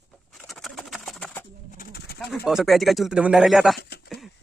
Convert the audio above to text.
पाहू शकता, याची काही चूल जमून नाही राहिली आता.